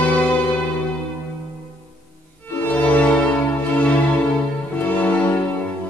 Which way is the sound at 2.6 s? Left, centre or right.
Left.